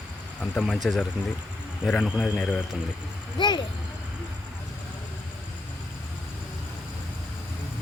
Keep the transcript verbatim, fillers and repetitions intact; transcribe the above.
అంత మంచిగా జరుగుతుంది. మీరు అనుకునేది నెరవేరుతుంది.